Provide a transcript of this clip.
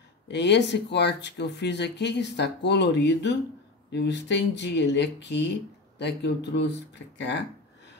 É esse corte que eu fiz aqui, que está colorido. Eu estendi ele aqui, daqui eu trouxe pra cá.